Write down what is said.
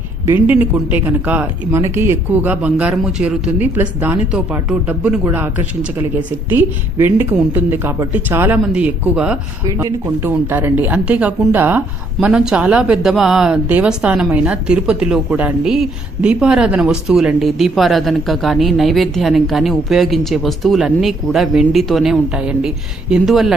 వెండిని కొంటే కనుక మనకి ఎక్కువగా బంగారము చేరుతుంది, ప్లస్ దానితో పాటు డబ్బును కూడా ఆకర్షించగలిగే శక్తి వెండికి ఉంటుంది. కాబట్టి చాలామంది ఎక్కువగా వెండిని కొంటూ ఉంటారండి. అంతేకాకుండా మనం చాలా పెద్ద దేవస్థానమైన తిరుపతిలో కూడా అండి దీపారాధన వస్తువులండి, దీపారాధనకు కానీ నైవేద్యానికి కానీ ఉపయోగించే వస్తువులన్నీ కూడా వెండితోనే ఉంటాయండి. ఎందువల్ల